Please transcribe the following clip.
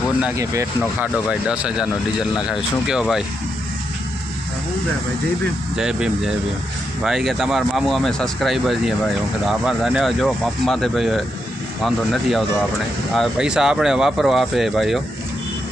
પૂર નાખીએ પેટનો ખાડો ભાઈ, 10,000નો ડીઝલ નાખાય. શું કહો ભાઈ? શું ભાઈ, જય ભીમ. જય ભીમ, જય ભીમ. ભાઈ કે તમારા મામું અમે સબસ્ક્રાઈબર છીએ ભાઈ. હું કીધું આભાર, ધન્યવાદ. જો પંપમાંથી ભાઈ વાંધો નથી આવતો આપણે. આ પૈસા આપણે વાપરવા આપે ભાઈઓ.